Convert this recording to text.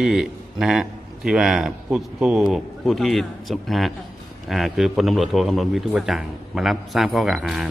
นะฮะที่ว่า ผู้ที่ ฮะ คือพลตำรวจโทคำนวณวิทย์ กระจ่างมารับทราบข้อกล่าวหา